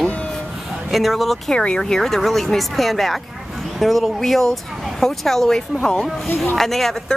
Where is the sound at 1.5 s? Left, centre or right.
Centre.